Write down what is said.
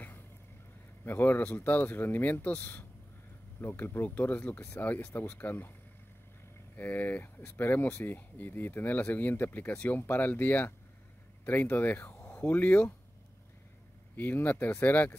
Mejores resultados y rendimientos, lo que el productor es lo que está buscando. Esperemos y tener la siguiente aplicación para el día 30 de julio y una tercera que